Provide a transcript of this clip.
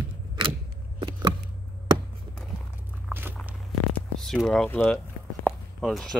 Sewer outlet, or